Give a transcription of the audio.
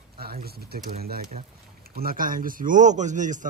Angus bitta ko'ringda, aka. Bunaqa angus yo'q O'zbekistonda.